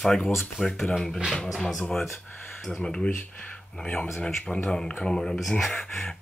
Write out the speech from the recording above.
Zwei große Projekte, dann bin ich auch erstmal soweit erstmal durch. Und dann bin ich auch ein bisschen entspannter und kann auch mal wieder ein bisschen.